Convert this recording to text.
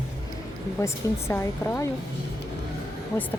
Без кінця і краю. Ось.